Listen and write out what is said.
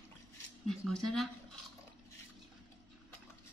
Nè, ngồi xa ra.